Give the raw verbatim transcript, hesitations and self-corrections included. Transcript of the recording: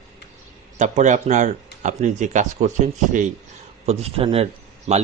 তারপরে আপনার আপনি যে কাজ করছেন সেই প্রতিষ্ঠানের মালিক।